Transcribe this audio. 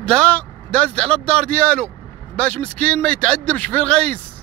دازت على الدار ديالو باش مسكين ما يتعذبش في الغيس.